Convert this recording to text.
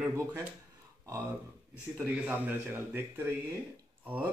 Book है। और इसी तरीके से आप मेरा चैनल देखते रहिए और।